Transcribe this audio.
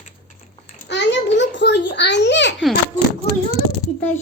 Anne bunu koy. Anne bak bunu koyuyorum ki.